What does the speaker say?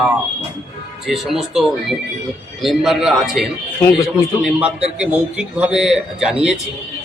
যে সমস্ত মেম্বাররা আছেন সেই সমস্ত মেম্বারদেরকে মৌখিকভাবে জানিয়েছি।